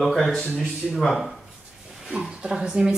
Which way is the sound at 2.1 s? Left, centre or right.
Centre.